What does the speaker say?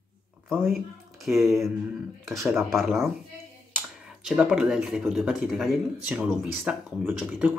Poi che c'è da parlare? C'è da parlare delle altre due partite Cagliari-Lazio, non l'ho vista, come vi ho già detto.